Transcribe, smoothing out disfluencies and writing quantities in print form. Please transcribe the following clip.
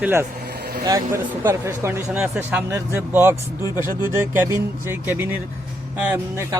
Plus একবারে super fresh কন্ডিশনে আছে। সামনের যে বক্স, দুই পাশে দুই যে ক্যাবিন, সেই ক্যাবিনের।